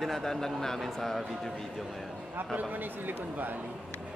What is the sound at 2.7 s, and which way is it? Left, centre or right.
Speech, right.